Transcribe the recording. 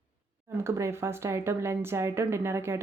നമുക്ക് ബ്രേക്ക്ഫാസ്റ്റായിട്ടും ലഞ്ചായിട്ടും ഡിന്നറൊക്കെ ആയിട്ട്.